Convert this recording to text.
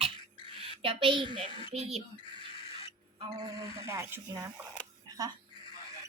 เดี๋ยวไปหยิบ เอากระดาษชุบน้ำก่อนนะคะ